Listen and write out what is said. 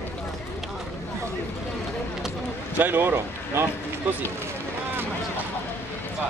Già loro, no? Così.